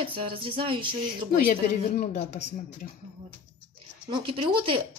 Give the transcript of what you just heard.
Разрезаю еще и с другой Ну, я стороны. Переверну, да, посмотрю. Вот. Но киприоты